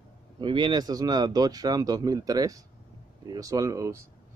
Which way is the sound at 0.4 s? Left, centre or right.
Right.